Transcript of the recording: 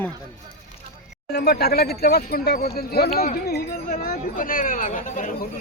Number टाकला की तेव्हाच कोणता.